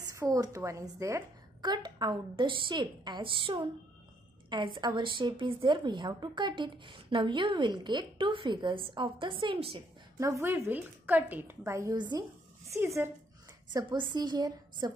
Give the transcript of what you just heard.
Fourth one is there, cut out the shape as shown. As our shape is there, we have to cut it. Now you will get two figures of the same shape. Now we will cut it by using scissor. Suppose see here.